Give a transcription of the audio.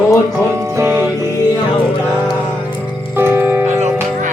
นคนที่เดียวดาย อารมณ์